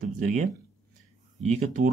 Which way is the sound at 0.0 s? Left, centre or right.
Right.